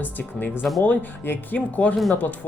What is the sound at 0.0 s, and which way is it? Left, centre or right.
Speech, left.